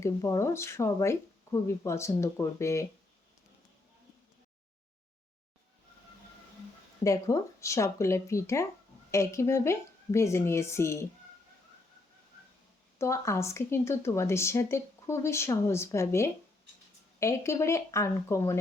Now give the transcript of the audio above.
বড় সবাই খুবই পছন্দ করবে। দেখো সবগুলো পিঠা একইভাবে ভেজে নিয়েছি। তো আজকে কিন্তু তোমাদের সাথে খুবই সহজভাবে একেবারে আনকমন।